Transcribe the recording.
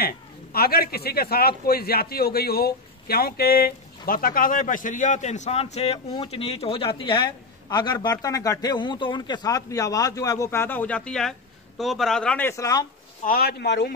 अगर किसी के साथ कोई ज़्यादती हो गई हो, क्योंकि बतकाज़ बशरियत इंसान से ऊंच नीच हो जाती है, अगर बर्तन इकट्ठे हों तो उनके साथ भी आवाज़ जो है वो पैदा हो जाती है। तो बरादरान इस्लाम, आज मरहूम।